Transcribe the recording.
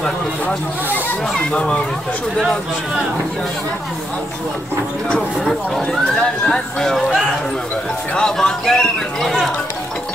Tamam yeter. Şuradan az bir şey. Ya bak.